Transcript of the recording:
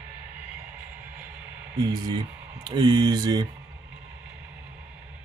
Easy. Easy.